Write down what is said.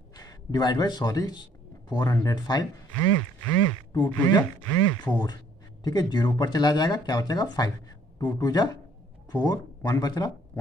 Divide by sorry 405, 2 2 जा 4, ठीक है, 0 पर चला जाएगा, क्या बचेगा 5, 2 2 जा 4, 1 बच रहा।